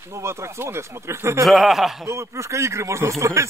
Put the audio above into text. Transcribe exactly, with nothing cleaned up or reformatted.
Новый аттракцион, я смотрю. Да. Новые плюшка игры можно устроить.